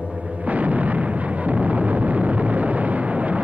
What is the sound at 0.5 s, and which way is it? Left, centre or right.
Artillery fire, right.